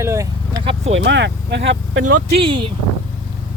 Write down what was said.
เลยนะครับ สวยมากนะครับ เป็นรถที่